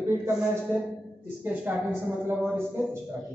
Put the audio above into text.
Repeat करना है step, इसके स्टार्टिंग से मतलब और इसके स्टार्टिंग।